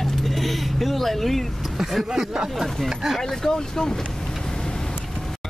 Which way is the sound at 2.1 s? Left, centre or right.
Centre.